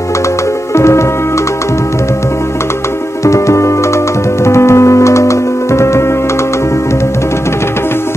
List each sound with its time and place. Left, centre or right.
0.7 s music: left
3.3 s music: left